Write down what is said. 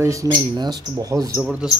इसने नेस्ट बहुत ज़बरदस्त।